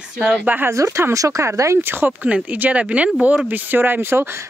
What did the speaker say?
Ба ҳазур тамошо карда интихоб кунед. Иҷара бинен, бор бисёра, мисол.